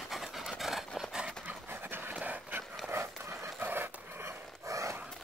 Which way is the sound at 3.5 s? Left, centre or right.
Right.